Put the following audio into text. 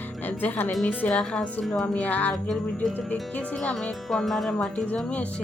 যেখানে নিচে রাখা ছিল, আমি আগের ভিডিওতে দেখিয়েছিলাম এক কর্নারে মাটি জমিয়ে।